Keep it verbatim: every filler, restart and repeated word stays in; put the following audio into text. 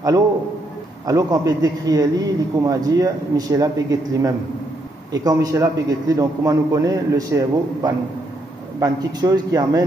Alors, alors quand on peut décrire lui, il comment dire, Michel peut get lui-même. Et quand Michel peut get lui, donc comment nous connaît le cerveau, ban, ban quelque chose qui amène.